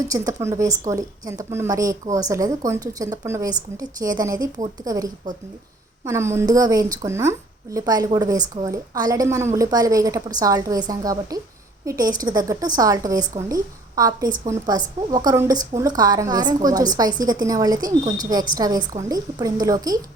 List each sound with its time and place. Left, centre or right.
0.0 s a woman's voice: centre